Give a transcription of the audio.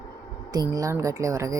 ತಿಂಗ್ಳಾನ್ಗಟ್ಲೆ ಹೊರಗೆ.